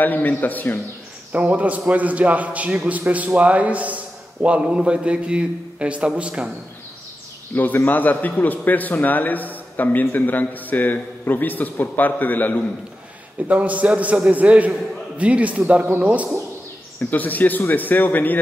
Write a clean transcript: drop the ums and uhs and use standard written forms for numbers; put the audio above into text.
Alimentación. Então, outras coisas de artigos pessoais, o aluno vai ter que estar buscando. Los demás artículos personales también tendrán que ser provistos por parte del alumno. Então, se é do seu desejo vir estudar conosco, Entonces, si es su deseo venir